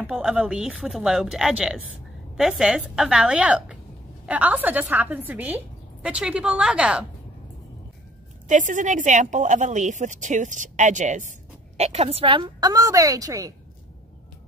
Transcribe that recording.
Of a leaf with lobed edges. This is a valley oak. It also just happens to be the TreePeople logo. This is an example of a leaf with toothed edges. It comes from a mulberry tree.